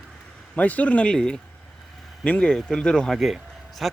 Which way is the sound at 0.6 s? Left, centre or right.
Left.